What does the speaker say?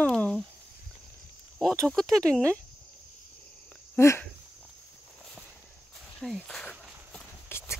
저 끝에도 있네? 아이고.